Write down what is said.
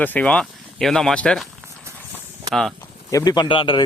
செய்வான். இவன் தான் மாஸ்டர். எப்படி பண்ணுறான்றது.